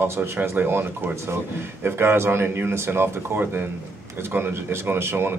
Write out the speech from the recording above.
Also translate on the court. So if guys aren't in unison off the court, then it's gonna show on the